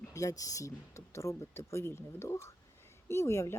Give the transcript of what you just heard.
5-7. Тобто робите повільний вдох і уявляєте.